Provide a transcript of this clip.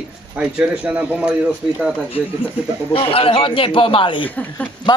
Aj čerešňa nám pomaly rozkvitá, takže keď sa chcete poboskať. Ale hodne pomaly.